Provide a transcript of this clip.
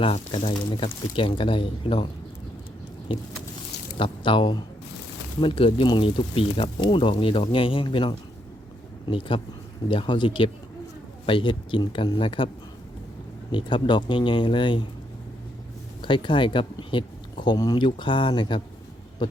ลาบก็ได้นะครับ ไปแกงก็ได้พี่น้อง เห็ด ตับเต่า มันเกิดอยู่หม่องนี้ทุกปีครับโอ้ดอกนี้ดอกใหญ่แฮงพี่น้อง นี่ครับ เดี๋ยวเราจะเก็บ ไปเฮ็ดกินกันนะครับ นี่ครับดอกใหญ่ๆเลย คล้ายๆกับเห็ดขมยูคานะครับ